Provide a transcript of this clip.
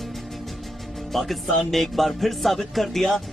पाकिस्तान ने एक बार फिर साबित कर दिया।